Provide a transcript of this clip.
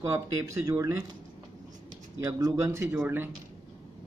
को आप टेप से जोड़ लें या ग्लूगन से जोड़ लें।